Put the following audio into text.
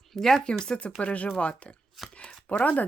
Як їм все це переживати? Порада.